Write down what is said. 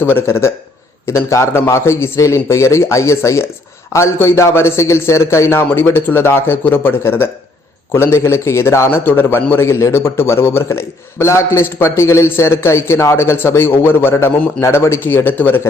வருகிறது. இதன் காரணமாக இஸ்ரேலின் பெயரை ISIS, அல் கொய்தா வரிசையில் சேர்க்க ஐநா முடிவெடுத்துள்ளதாக கூறப்படுகிறது. குழந்தைகளுக்கு எதிரான தொடர் வன்முறையில் ஈடுபட்டு வருபவர்களை பிளாக் லிஸ்ட் பட்டியலில் சேர்க்க ஐக்கிய நாடுகள் சபை ஒவ்வொரு வருடமும் நடவடிக்கை எடுத்து வருகிறது.